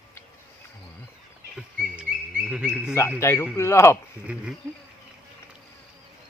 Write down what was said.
สะใจทุกรอบ